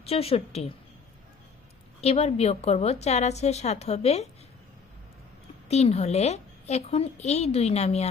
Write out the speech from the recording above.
64। এবার বিয়োগ করব, 4 আছে 7 হবে 3 হলে, এখন এই 2 নামিয়ে।